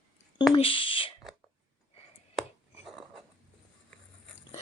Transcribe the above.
Mış.